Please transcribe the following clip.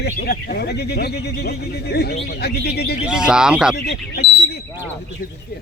3ครับ